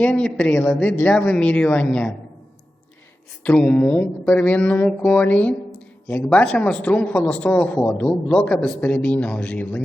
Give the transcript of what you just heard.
Прилади для вимірювання струму в первинному колі. Як бачимо, струм холостого ходу блока безперебійного живлення.